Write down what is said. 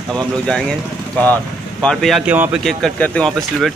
अब हम लोग जाएंगे पहाड़ पे जाके वहाँ पे केक कट करते हैं, वहाँ पे सेलिब्रेट।